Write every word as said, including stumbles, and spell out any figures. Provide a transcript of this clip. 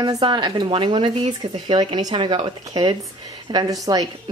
Amazon. I've been wanting one of these because I feel like anytime I go out with the kids, if I'm just like